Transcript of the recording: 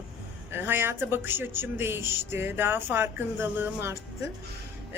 Hayata bakış açım değişti. Daha farkındalığım arttı.